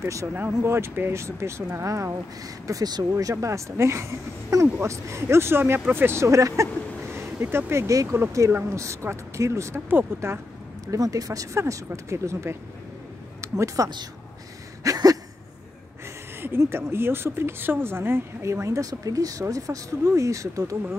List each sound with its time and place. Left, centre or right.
0.0 s speech: right
9.8 s speech: right
10.9 s speech: right
14.8 s a sound: right
16.3 s speech: right